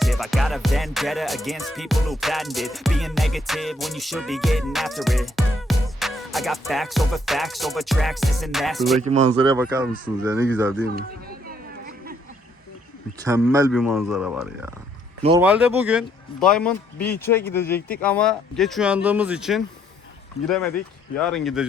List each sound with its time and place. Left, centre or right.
0.0 s music: centre
9.0 s speech: centre
10.8 s a sound: right
13.2 s music: centre